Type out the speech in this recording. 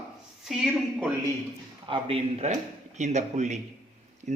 சீரும் கொல்லி அப்படின்ற இந்த புள்ளி.